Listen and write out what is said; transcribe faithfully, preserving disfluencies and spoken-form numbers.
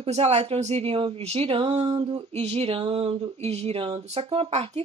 Os elétrons iriam girando e girando e girando, só que uma parte